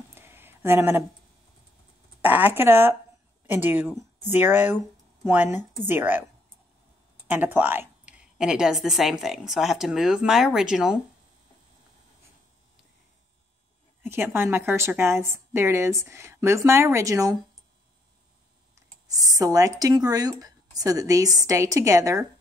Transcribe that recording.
And then I'm going to back it up and do 0, 1, 0 and apply. And it does the same thing. So I have to move my original. I can't find my cursor, guys. There it is. Move my original, select and group so that these stay together.